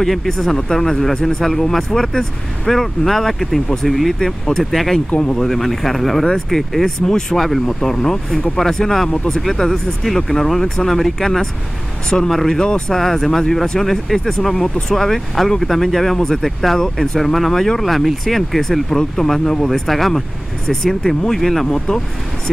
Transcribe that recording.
Ya empiezas a notar unas vibraciones algo más fuertes, pero nada que te imposibilite o se te haga incómodo de manejar. La verdad es que es muy suave el motor, ¿no? En comparación a motocicletas de ese estilo que normalmente son americanas, son más ruidosas, de más vibraciones. Esta es una moto suave, algo que también ya habíamos detectado en su hermana mayor, la 1100, que es el producto más nuevo de esta gama. Se siente muy bien la moto.